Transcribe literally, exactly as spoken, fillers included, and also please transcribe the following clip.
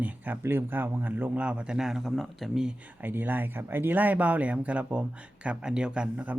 นี่ครับลืมข้าววังหันลงเล่าพัฒนาเนาะครับเนาะจะมี ไอ ดี ไลน์ครับ ไอ ดี ไลน์บ่าวแหลมครับผมครับอันเดียวกันนะครับ